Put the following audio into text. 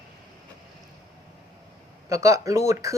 แล้วก็รูดขึ้น